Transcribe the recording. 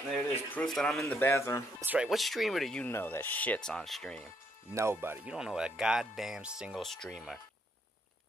There it is, proof that I'm in the bathroom. That's right, what streamer do you know that shits on stream? Nobody. You don't know a goddamn single streamer.